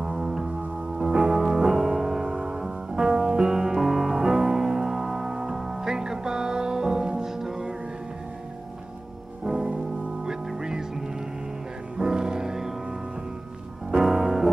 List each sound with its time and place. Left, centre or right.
0.0 s music: centre
9.4 s music: centre
13.9 s music: centre